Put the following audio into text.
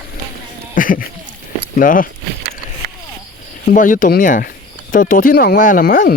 เนาะ บ่อยู่ตรงเนี่ย ตัวที่น้องว่าละมั้ง